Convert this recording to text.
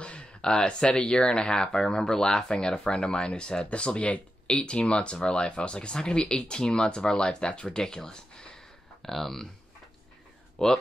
Said a year and a half. I remember laughing at a friend of mine who said, this will be 18 months of our life. I was like, it's not going to be 18 months of our life. That's ridiculous. Whoop.